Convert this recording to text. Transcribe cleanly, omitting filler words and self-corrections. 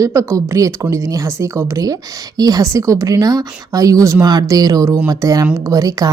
ಸ್ವಲ್ಪ ಕೊಬ್ಬರಿ ಎತ್ಕೊಂಡಿದ್ದೀನಿ, ಹಸಿ ಕೊಬ್ಬರಿ. ಈ ಹಸಿ ಕೊಬ್ಬರಿನ ಯೂಸ್ ಮಾಡದೇ ಇರೋರು ಮತ್ತು ನಮ್ಗೆ ಬರೀ.